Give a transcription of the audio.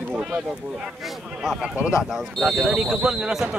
A, pe acolo da, dar am Dacă dă Nică gol, ne lăsăm.